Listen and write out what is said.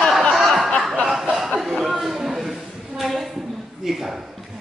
Can I listen? You can.